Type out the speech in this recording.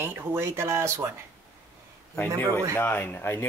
Who ate the last one? I knew it. 9. I knew.